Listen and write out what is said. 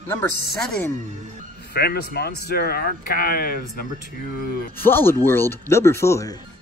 Number 7. Famous Monster Archives, number 2. Fallen World, number 4.